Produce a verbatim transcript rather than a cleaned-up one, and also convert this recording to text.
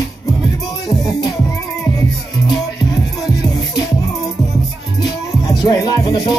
That's right, live on the Bell.